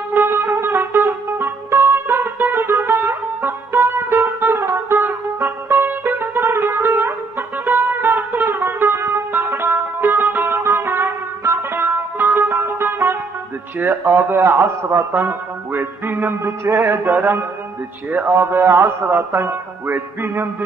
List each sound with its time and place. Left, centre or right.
0.1 s music: right
13.7 s speech: right